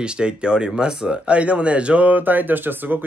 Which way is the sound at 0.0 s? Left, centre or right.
Right.